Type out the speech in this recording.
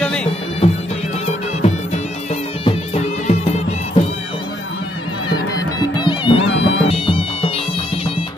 में।